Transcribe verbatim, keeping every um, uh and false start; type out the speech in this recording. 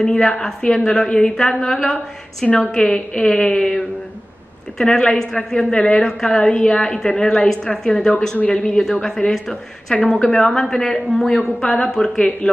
Haciéndolo y editándolo, sino que eh, tener la distracción de leeros cada día y tener la distracción de tengo que subir el vídeo, tengo que hacer esto, o sea, como que me va a mantener muy ocupada porque lo